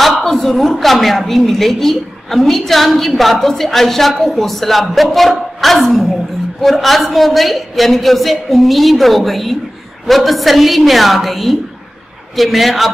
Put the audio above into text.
आपको जरूर कामयाबी मिलेगी। अम्मी जान की बातों से आयशा को हौसला, वो पुरअज़्म हो गई। पुरअज़्म हो गई यानी कि उसे उम्मीद हो गई, वो तसल्ली में आ गई कि मैं अब।